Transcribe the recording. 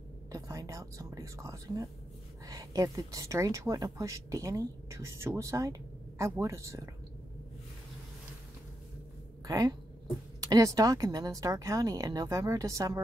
To find out somebody's causing it. If the stranger wouldn't have pushed Danny to suicide, I would have sued him. Okay? And it's documented in Stark County in November, December.